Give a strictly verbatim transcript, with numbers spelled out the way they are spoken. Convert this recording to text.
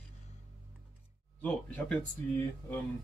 So, ich habe jetzt die ähm,